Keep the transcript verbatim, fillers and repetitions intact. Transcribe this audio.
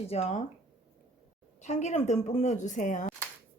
참기름 듬뿍 넣어주세요.